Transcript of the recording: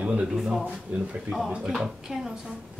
You want to do now? You want to practice on this? Okay, can also.